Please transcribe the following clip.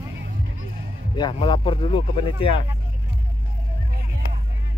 Ya, melapor dulu ke panitia.